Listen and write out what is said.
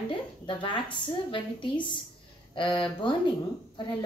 And the wax, when it is burning for a